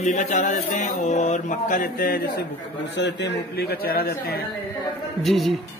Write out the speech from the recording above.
लीला चारा देते हैं और मक्का देते हैं, जैसे भूसा देते हैं, मूंगफली का चारा देते हैं। जी जी।